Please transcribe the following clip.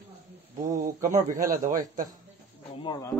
Bu kamar bikhai la dawai ekta. Kamar la.